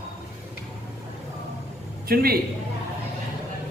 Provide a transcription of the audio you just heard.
준비.